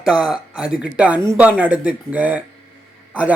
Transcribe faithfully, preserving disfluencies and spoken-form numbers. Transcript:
அதுக்கிட்ட அன்பாக நடந்துக்குங்க. அதை.